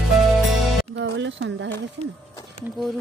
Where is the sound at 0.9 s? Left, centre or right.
Right.